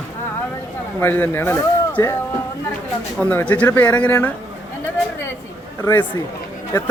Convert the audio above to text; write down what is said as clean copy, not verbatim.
വഴി തന്നെയാണല്ലേ? 1.5 കിലോമീറ്റർ. ഒന്നര. ചേച്ചിയുടെ പേരെങ്ങനെയാണ്? എന്റെ പേര് റേസി. റേസി. എത്ര